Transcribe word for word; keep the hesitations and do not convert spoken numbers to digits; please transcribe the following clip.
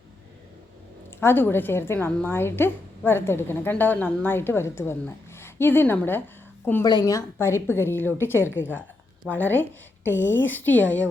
അതുകൂടെ ചേർത്ത് നന്നായിട്ട് വറുത്തെടുക്കണം. കണ്ടോ, നന്നായിട്ട് വറുത്ത് വന്ന് ഇത് നമ്മുടെ കുമ്പളങ്ങ പരിപ്പ് കറിയിലോട്ട് ചേർക്കുക. വളരെ ടേസ്റ്റിയായ.